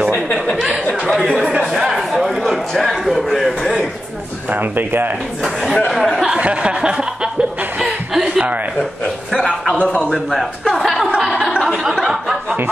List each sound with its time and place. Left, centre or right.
1.7 s a sound: centre
4.5 s speech: right
5.4 s speech: centre
6.4 s chuckle: right
10.7 s speech: centre
11.1 s a sound: centre